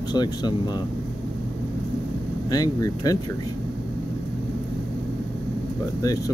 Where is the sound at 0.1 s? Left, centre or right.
Centre.